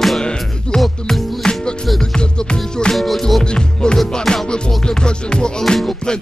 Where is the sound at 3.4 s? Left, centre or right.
Left.